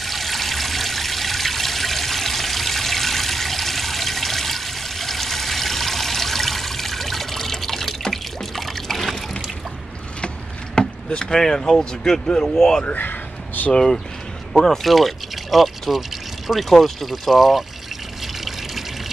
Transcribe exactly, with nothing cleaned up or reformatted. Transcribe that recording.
This pan holds a good bit of water, so we're gonna fill it up to pretty close to the top.